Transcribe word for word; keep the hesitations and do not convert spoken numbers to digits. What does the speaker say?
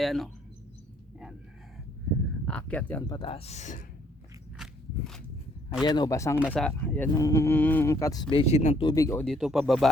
Ayan o. Ayan. Akyat yan pataas. Ayan o, basang basa. Ayan yung catch basin ng tubig o, dito pababa.